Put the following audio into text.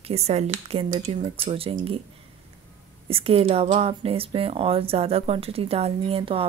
के सैलेड के अंदर भी मिक्स हो जाएंगी। इसके अलावा आपने इसमें और ज़्यादा क्वांटिटी डालनी है तो आप।